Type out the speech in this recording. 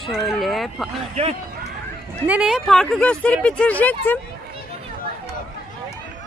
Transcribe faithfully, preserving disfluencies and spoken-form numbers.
Şöyle. Nereye? Parkı gösterip bitirecektim.